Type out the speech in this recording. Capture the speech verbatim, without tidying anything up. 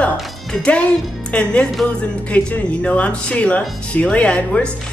Well, today in this Booze in the Kitchen, and you know I'm Sheila, Sheila Edwards.